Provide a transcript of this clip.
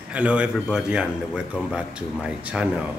Hello everybody and welcome back to my channel.